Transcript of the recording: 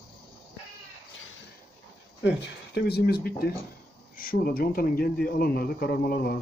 Evet, temizliğimiz bitti. Şurada contanın geldiği alanlarda kararmalar vardı.